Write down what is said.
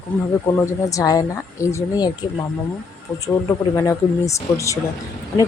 এরকমভাবে কোনোদিনও যায় না, এই জন্যই আর কি মামাম প্রচণ্ড পরিমাণে ওকে মিস করছিল। মানে।